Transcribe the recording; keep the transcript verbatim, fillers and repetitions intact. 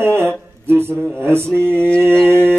دوسر سنين.